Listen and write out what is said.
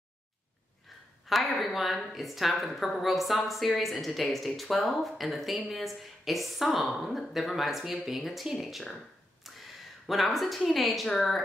Hi everyone, it's time for the Purple Robe Song Series, and today is day 12, and the theme is a song that reminds me of being a teenager. When I was a teenager,